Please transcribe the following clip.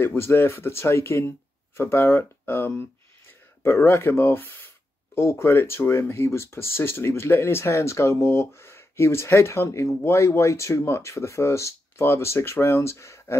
It was there for the taking for Barrett. But Rakhimov, all credit to him, he was persistent. He was letting his hands go more. He was headhunting way, way too much for the first 5 or 6 rounds.